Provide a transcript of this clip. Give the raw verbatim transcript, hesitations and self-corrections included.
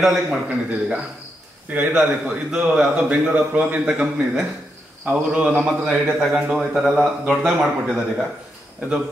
Hydraulic ಮಾಡ್ಕೊಂಡಿದ್ದೀವಿ ಈಗ. ಈಗ ಹೈಡ್ರಾಲಿಕ್ ಇದು ಯಾವುದೋ ಬೆಂಗಳೂರು ಪ್ರೋಬಿ ಅಂತ ಕಂಪ್ನಿ ಇದೆ, ಅವರು ನಮ್ಮ ಹತ್ರ ಐಡಿಯಾ ತಗೊಂಡು ಈ ಥರ ಎಲ್ಲ ದೊಡ್ಡದಾಗಿ ಮಾಡಿಕೊಟ್ಟಿದ್ದಾರೆ. ಈಗ ಇದು.